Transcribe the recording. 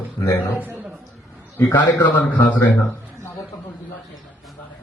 నేను ఈ కార్యక్రమానికి హాజరైన.